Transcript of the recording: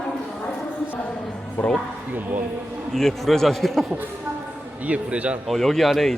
뭐라고? 이건 뭐 하는 거야? 이게 불의 잔이라고. 이게 불의 잔? 어, 여기 안에.